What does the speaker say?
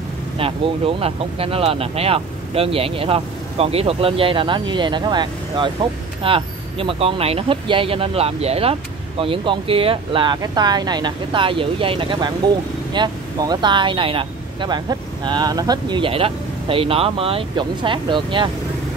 Nè, buông xuống nè, hút cái nó lên nè, thấy không? Đơn giản vậy thôi. Còn kỹ thuật lên dây là nó như vậy nè các bạn. Rồi hút ha. Nhưng mà con này nó hít dây cho nên làm dễ lắm. Còn những con kia là cái tay này nè, cái tay giữ dây nè các bạn buông nha. Còn cái tay này nè các bạn hít, nó hít như vậy đó thì nó mới chuẩn xác được nha.